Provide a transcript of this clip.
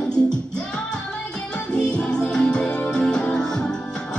Don't I make it look easy, baby?